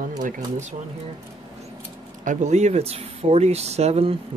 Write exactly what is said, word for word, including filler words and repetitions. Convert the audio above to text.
Like on this one here, I believe it's forty-seven.